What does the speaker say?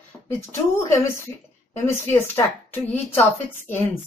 with two hemispheres stuck to each of its ends.